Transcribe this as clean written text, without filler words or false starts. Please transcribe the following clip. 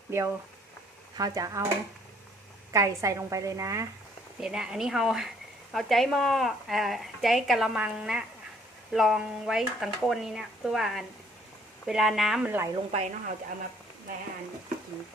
เดี๋ยวเฮาจะเอาไก่ใส่ลงไปเลยนะ เดี๋ยวนะ อันนี้เฮาใจ๊หม้อ ใจ๊กะละมังนะ รองไว้ตังก้นนี่นะ เพื่อว่าเวลาน้ำมันไหลลงไปเนาะ เฮาจะเอามาอันกิ๋น